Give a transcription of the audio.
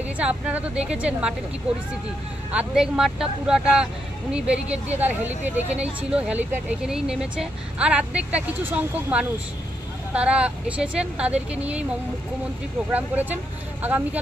গেছে। আপনারা তো দেখেছেন মাঠের কি পরিস্থিতি, অর্ধেক মাঠটা পুরাটা উনি ব্যারিকেড দিয়ে তার হেলিপ্যাড এখানেই ছিল, হেলিপ্যাড এখানেই নেমেছে, আর অর্ধেকটা কিছু সংখ্যক মানুষ তারা এসেছেন, তাদেরকে নিয়েই মুখ্যমন্ত্রী প্রোগ্রাম করেছেন। আগামীকাল।